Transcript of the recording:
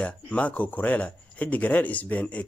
Marc Cucurella, xidiga reer Spain ee.